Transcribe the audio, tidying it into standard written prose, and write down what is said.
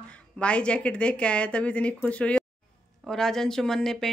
भाई जैकेट देख के आया तभी इतनी खुश हुई। और आज अंशुमन ने।